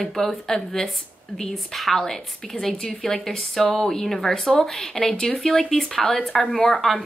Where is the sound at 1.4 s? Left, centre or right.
Centre.